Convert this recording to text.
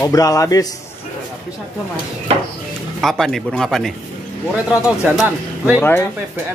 Obral habis. Habis ada, Mas. Apa nih, burung apa nih? Murai trotol jantan. Murai. APBN.